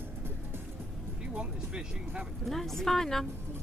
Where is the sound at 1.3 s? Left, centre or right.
Centre.